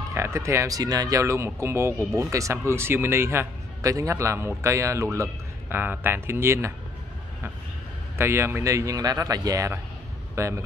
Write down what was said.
Dạ, tiếp theo em xin giao lưu một combo của 4 cây sam hương siêu mini ha. Cây thứ nhất là một cây lùn lực tàn thiên nhiên nè. Cây mini nhưng đã rất là già rồi. Về mình.